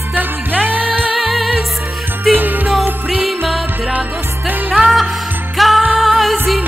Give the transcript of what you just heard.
Dăruiesc din nou prima dragoste la Cazimir.